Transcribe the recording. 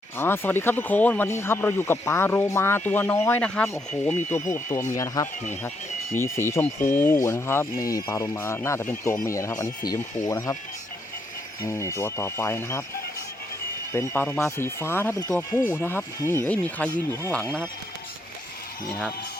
สวัสดีครับทุกคนวันนี้ครับเราอยู่กับปลาโลมาตัวน้อยนะครับโอ้โหมีตัวผู้กับตัวเมียนะครับนี่ครับมีสีชมพูนะครับ นี่ปลาโลมาน่าจะเป็นตัวเมียนะครับ อันนี้สีชมพูนะครับ นี่ตัวต่อไปนะครับ เป็นปลาโลมาสีฟ้าถ้าเป็นตัวผู้นะครับนี่เอ้ยมีใครยืนอยู่ข้างหลังนะครับ นี่ครับ